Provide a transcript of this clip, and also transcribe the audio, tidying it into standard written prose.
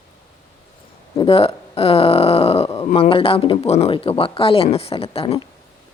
ഇത് മംഗൽ ഡാമിന് പോകുന്ന വഴിക്ക് വക്കാല എന്ന സ്ഥലത്താണ്.